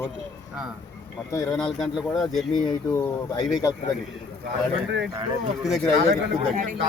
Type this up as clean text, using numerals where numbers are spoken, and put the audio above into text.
మొత్తం 24 గంటలు కూడా జర్నీ ఇటు హైవేకి వెళ్తుందండి. ఇంటి దగ్గర హైవేకి ఎక్కుతుందండి.